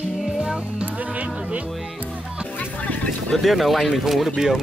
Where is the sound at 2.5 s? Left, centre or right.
Left.